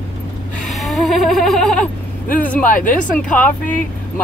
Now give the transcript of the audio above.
This is this and coffee,